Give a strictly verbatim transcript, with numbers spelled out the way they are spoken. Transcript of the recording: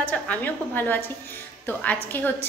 আছো, আমিও খুব ভালো আছি। তো আজকে হচ্ছে